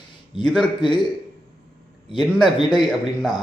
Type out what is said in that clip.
இதற்கு என்ன விடை அப்படின்னா,